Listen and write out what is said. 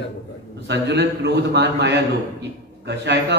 संजुलन क्रोध मान माया लोभ, कषाय का।